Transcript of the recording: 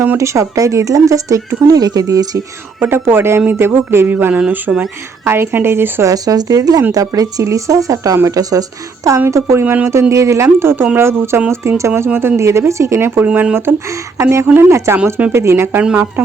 মোটামুটি সবটাই দিয়ে দিলাম, জাস্ট একটুখানি রেখে দিয়েছি, ওটা পরে আমি দেবো গ্রেভি বানানোর সময়। আর এখানটায় যে সয়া সস দিয়ে দিলাম, তারপরে চিলি সস আর টমেটো সস। তো আমি তো পরিমাণ মতন দিয়ে দিলাম, তো তোমরাও 2 চামচ 3 চামচ মতন দিয়ে দেবে চিকেনের পরিমাণ মতন। আমি এখন আর না চামচ মেপে দিই না, কারণ মাপটা।